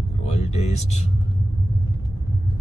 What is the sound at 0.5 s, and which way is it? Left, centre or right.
Speech, left.